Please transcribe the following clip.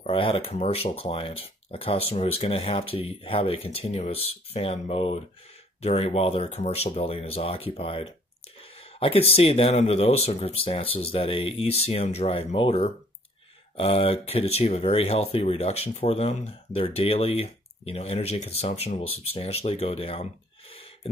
Or I had a commercial client, a customer who's going to have to have a continuous fan mode during while their commercial building is occupied. I could see then under those circumstances that a ECMDrive motor could achieve a very healthy reduction for them. Their daily, energy consumption will substantially go down. And